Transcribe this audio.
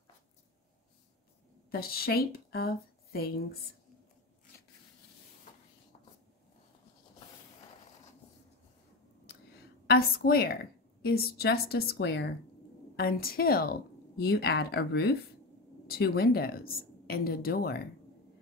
The shape of things. A square is just a square until you add a roof, two windows, and a door.